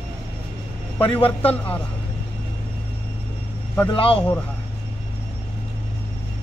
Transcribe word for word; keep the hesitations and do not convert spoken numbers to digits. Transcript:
परिवर्तन आ रहा है, बदलाव हो रहा है।